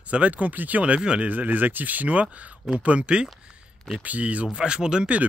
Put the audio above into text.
Ça va être compliqué, on l'a vu, hein, les actifs chinois ont pumpé et puis ils ont vachement dumpé.